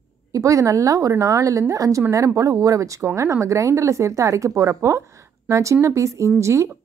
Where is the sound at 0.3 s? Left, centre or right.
Right.